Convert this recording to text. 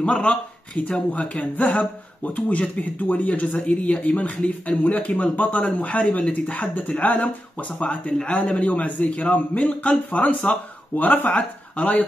المرة ختامها كان ذهب، وتوجت به الدولية الجزائرية إيمان خليف الملاكمة البطلة المحاربة التي تحدت العالم وصفعت العالم اليوم أعزائي الكرام من قلب فرنسا، ورفعت راية.